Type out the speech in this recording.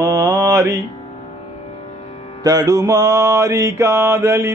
மாறி தடுமாறி காதலி.